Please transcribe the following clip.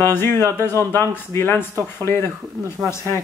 Dan zien we dat desondanks die lens toch volledig waarschijnlijk.